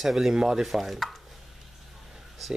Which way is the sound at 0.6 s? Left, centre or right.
Centre.